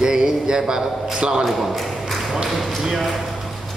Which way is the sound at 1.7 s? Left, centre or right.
Centre.